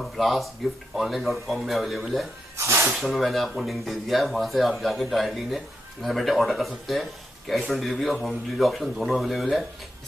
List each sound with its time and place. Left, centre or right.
0.0 s speech: centre
2.5 s snake: right
3.0 s speech: centre